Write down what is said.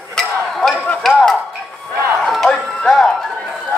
おいさあ、おいさあ。